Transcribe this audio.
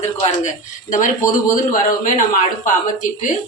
இருக்கு பாருங்க. இந்த மாதிரி பொது பொதுன்னு வரவுமே நம்ம அடுப்பை அமர்த்திட்டு.